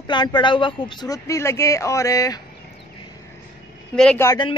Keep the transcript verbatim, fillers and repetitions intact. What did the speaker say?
Plant पड़ा हुआ खूबसूरत भी लगे और मेरे गार्डन में।